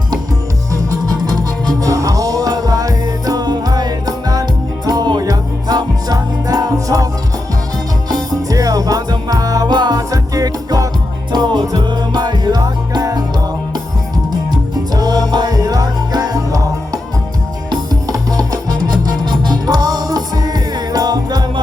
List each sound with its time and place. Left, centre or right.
0.7 s music: right
8.3 s music: right
10.1 s music: right
11.3 s music: right
14.9 s music: right